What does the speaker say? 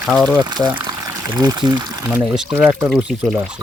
খাওয়ারও একটা রুচি, মানে এক্সট্রা একটা রুচি চলে আসে।